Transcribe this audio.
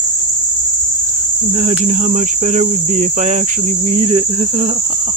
Imagine how much better it would be if I actually weed it.